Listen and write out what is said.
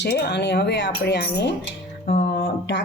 છે અને હવે આપણે આને.